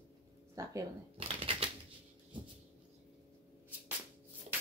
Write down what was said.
Stop peddling.